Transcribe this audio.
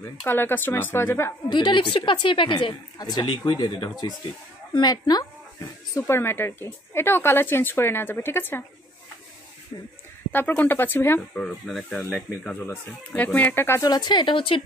Colour customise করা যাবে। দুইটা লিপস্টিক পাচ্ছি এই প্যাকেজে। এটা লিকুইড, এটা হচ্ছে স্টিক। ম্যাট না, সুপার ম্যাট আর কি। এটাও কালার চেঞ্জ করে নেওয়া যাবে, ঠিক আছে। তারপর কোনটা পাচ্ছি ভাইয়া? তারপর আপনার একটা ল্যাকমের কাজল আছে। ল্যাকমের একটা কাজল আছে, এটা হচ্ছে।